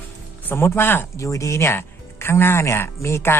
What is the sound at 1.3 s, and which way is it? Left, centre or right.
Speech, left.